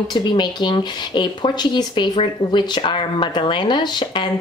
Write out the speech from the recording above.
To be making a Portuguese favorite, which are Madalenas, and